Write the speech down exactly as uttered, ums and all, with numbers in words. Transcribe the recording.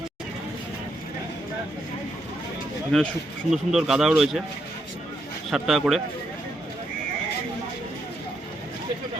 এখানে সুন্দর সুন্দর গাদাও রয়েছে ষাট টাকা করে।